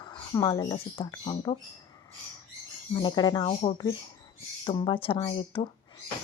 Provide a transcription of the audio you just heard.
ಮಾಲೆಲ್ಲ ಸುತ್ತಾಡಿಕೊಂಡು ಮನೆ ಕಡೆ ನಾವು ಹೋದ್ವಿ. ತುಂಬ ಚೆನ್ನಾಗಿತ್ತು.